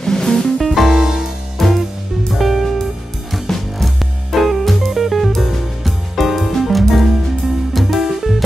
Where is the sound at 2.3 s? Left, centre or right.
Centre.